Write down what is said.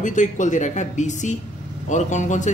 भी तो इक्वल दे रखा है BC और कौन कौन से?